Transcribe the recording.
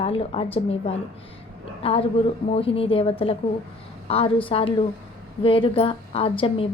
ఆర్జం ఇవ్వాలి. ఆరుగురు మోహిని దేవతలకు 6 సార్లు వేరుగా ఆర్జం.